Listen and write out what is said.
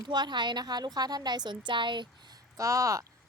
ทั่วไทยนะคะ ลูกค้าท่านใดสนใจ ก็